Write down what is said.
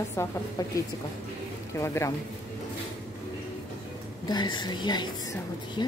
Сахар в пакетиках килограмм. Дальше яйца. Вот.